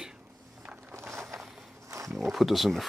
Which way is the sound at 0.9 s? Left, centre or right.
Right.